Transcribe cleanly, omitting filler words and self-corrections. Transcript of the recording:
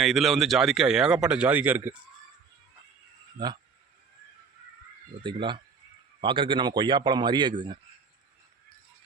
இதில் வந்து ஜாதிக்காய், ஏகப்பட்ட ஜாதிக்காய் இருக்குது. பார்த்தீங்களா? பார்க்குறதுக்கு நம்ம கொய்யாப்பழம் மாதிரியே இருக்குதுங்க.